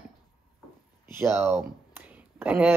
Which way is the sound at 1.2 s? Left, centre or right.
Centre.